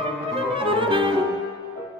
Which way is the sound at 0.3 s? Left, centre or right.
Centre.